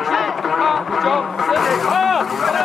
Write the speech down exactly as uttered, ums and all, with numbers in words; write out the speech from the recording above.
八九十二。